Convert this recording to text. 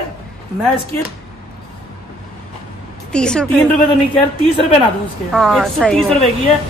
मैं इसकी 30 रुपए, 3 रुपए तो नहीं यार, 30 रुपए ना दूं इसके। हाँ, 130 रुपए की है।